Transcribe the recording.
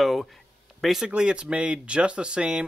So basically it's made just the same